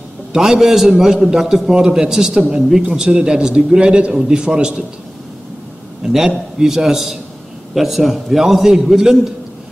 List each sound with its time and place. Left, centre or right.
0.3 s a man's voice: centre
6.0 s a man's voice: centre